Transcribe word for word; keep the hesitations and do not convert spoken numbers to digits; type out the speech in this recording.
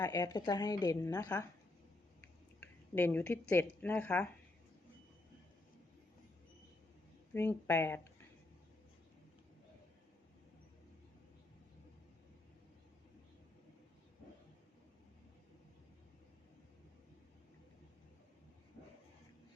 แอดก็จะให้เด่นนะคะ เด่นอยู่ที่เจ็ดนะคะ วิ่งแปด